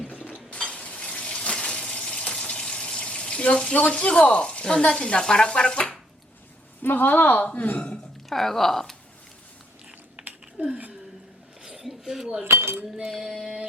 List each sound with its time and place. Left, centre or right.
0.5 s water: left
5.0 s stir: left
6.8 s a woman's voice: left
7.4 s speech: left
8.3 s speech: centre
10.2 s a sound: right
10.6 s speech: right
11.6 s a sound: centre
12.0 s female singing: centre